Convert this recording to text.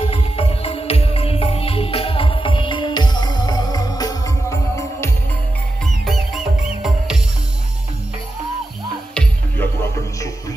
Diaturaken sugeng.